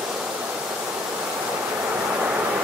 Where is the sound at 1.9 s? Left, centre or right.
Right.